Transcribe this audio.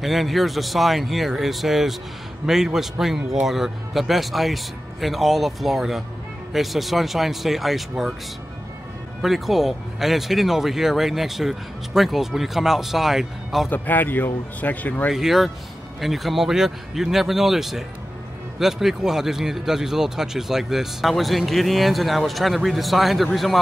And then here's the sign here. It says, made with spring water, the best ice in all of Florida. It's the Sunshine State Iceworks. Pretty cool. And it's hidden over here right next to Sprinkles when you come outside off the patio section right here and you come over here, you'd never notice it. That's pretty cool how Disney does these little touches like this. I was in Gideon's and I was trying to read the sign. The reason why